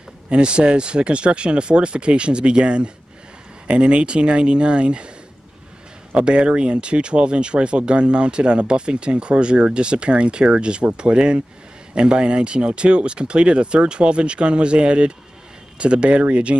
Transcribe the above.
And it says the construction of the fortifications began, and in 1899, a battery and two 12-inch rifle gun mounted on a Buffington Crozier disappearing carriages were put in. And by 1902, it was completed. A third 12-inch gun was added to the battery.